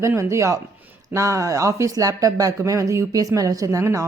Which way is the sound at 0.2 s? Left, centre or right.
Right.